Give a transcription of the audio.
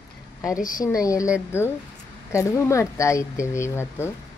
ಅರಿಶಿನ ಎಲೆದ್ದು ಕಡುಬು ಮಾಡ್ತಾ ಇದ್ದೇವೆ ಇವತ್ತು.